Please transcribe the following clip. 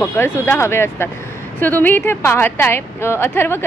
मकरसुद्धा हवे असतात. सो तुम्ही इथे पाहताय अथर्व.